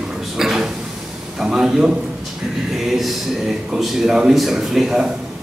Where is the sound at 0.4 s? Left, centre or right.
Centre.